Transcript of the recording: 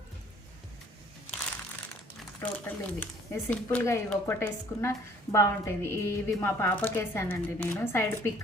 Total ఇవి సింపుల్గా ఇవి ఒకటి వేసుకున్నా బాగుంటుంది. ఇవి మా పాపకి వేసానండి నేను. Side pick.